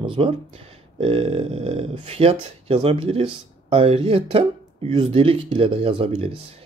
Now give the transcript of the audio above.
Var. Fiyat yazabiliriz. Ayrıyeten yüzdelik ile de yazabiliriz.